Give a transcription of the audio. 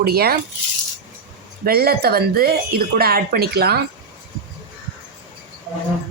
கூடிய வெல்லத்தை வந்து இது கூட ஆட் பண்ணிக்கலாம்.